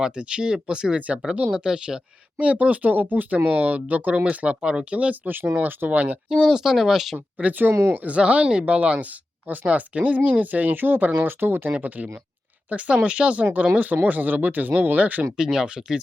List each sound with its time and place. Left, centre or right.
0.0 s speech: right
0.9 s speech: right
1.6 s speech: right
2.4 s speech: right
5.2 s speech: right
5.9 s speech: right
6.2 s speech: centre
7.3 s speech: right
7.6 s speech: right
8.0 s speech: right
11.8 s speech: right
13.4 s speech: right
15.4 s speech: centre